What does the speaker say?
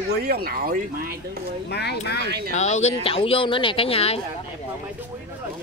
Quý ông nội. Mai tứ quý. Mai. Ginh chậu vô nữa nè cả nhà ơi.